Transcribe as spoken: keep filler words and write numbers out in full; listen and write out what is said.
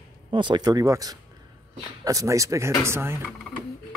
Well, it's like thirty bucks. That's a nice big heavy sign.